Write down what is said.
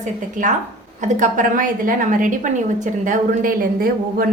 சேர்த்துக்கலாம். அதுக்கப்புறமா இதில் நம்ம ரெடி பண்ணி வச்சுருந்த உருண்டையிலேருந்து ஒவ்வொன்றா.